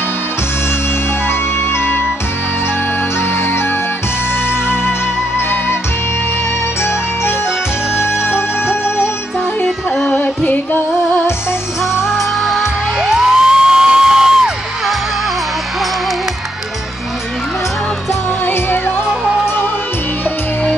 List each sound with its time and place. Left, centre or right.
8.8 s music: left
10.0 s singing: left
12.2 s music: centre
13.0 s music: centre
18.4 s music: left